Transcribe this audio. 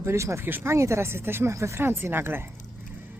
Byliśmy w Hiszpanii, teraz jesteśmy we Francji nagle.